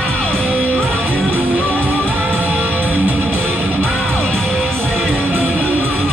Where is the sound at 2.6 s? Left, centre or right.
Right.